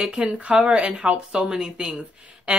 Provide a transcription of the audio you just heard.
It can cover and help so many things.